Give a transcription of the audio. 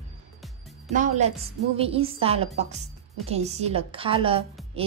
Now let's move it inside the box. We can see the color.